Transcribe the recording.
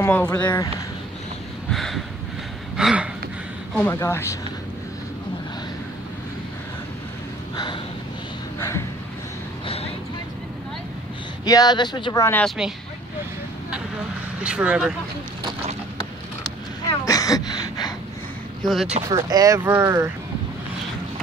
I'm over there. Oh my gosh. Oh my gosh. Are you trying to spend the night? Yeah, that's what Jabron asked me. It's forever. Yo, that took forever.